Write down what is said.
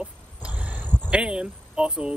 And also